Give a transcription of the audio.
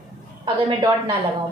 अगर मैं डॉट ना लगाऊं।